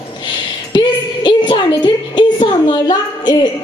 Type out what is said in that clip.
Biz internetin insanlarla